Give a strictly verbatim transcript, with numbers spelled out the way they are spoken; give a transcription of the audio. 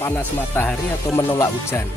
Panas matahari atau menolak hujan.